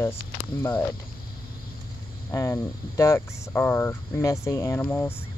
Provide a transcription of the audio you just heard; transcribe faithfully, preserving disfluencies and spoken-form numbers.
Just mud. And ducks are messy animals.